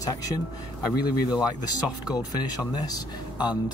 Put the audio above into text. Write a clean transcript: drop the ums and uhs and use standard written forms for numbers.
Protection. I really, really like the soft gold finish on this, and